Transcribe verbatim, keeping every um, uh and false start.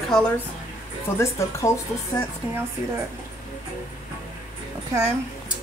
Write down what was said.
Colors. So this is the Coastal Scents. Can y'all see that? Okay.